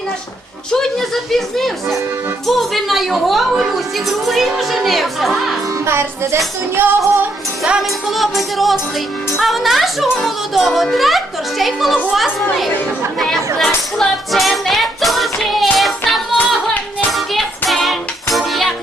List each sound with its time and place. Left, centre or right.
0.7 s speech: centre
5.8 s music: right
7.6 s speech: centre
13.6 s music: centre